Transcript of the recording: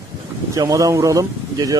Camadan vuralım. Gece.